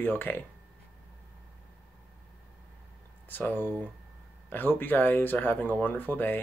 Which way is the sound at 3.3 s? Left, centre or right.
Left.